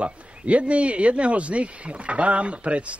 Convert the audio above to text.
Jedného z nich vám predstavím.